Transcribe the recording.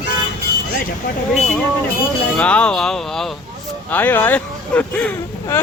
હવે ઝપાટો બેસી ગયા, મને ભૂખ લાગી. આવો આવો આવો, આયો આયો.